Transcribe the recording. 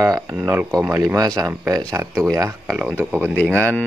0,5 sampai 1 ya. Kalau untuk kepentingan